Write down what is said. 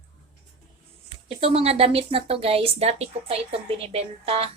Ito mga damit na to guys, dati ko pa itong binibenta.